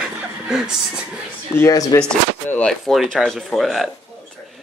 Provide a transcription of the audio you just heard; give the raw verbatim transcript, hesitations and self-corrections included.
You guys missed it. I said it like forty times before that.